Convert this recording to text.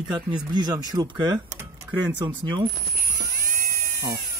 Delikatnie zbliżam śrubkę, kręcąc nią. O.